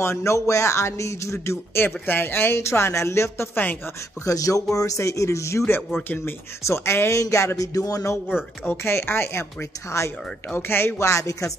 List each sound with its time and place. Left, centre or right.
0.0 s speech: left
4.2 s speech: left
6.6 s speech: left
8.6 s speech: left
10.5 s speech: left